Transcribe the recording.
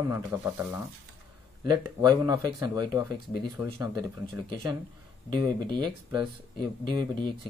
ன்றதை பார்த்துடலாம். Let y1 of x and y2 of x be the solution of the differential equation dy by dx plus dy by dx.